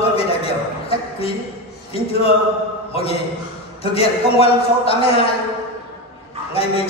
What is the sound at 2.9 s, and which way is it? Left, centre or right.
A man's voice, centre.